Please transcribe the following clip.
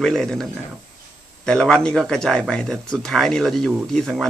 ไว้เลยตรงนั้นนะครับ แต่ละวัดนี่ก็กระจายไป แต่สุดท้ายนี่เราจะอยู่ที่สังวาน